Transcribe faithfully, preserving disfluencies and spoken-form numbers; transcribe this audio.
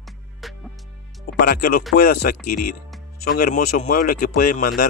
o para que los puedas adquirir. Son hermosos muebles que puedes mandar.